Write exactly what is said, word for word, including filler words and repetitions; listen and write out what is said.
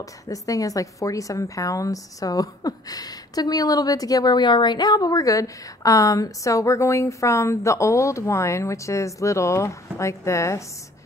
This thing is like forty-seven pounds, so it took me a little bit to get where we are right now, but we're good. Um, so we're going from the old one, which is little like this,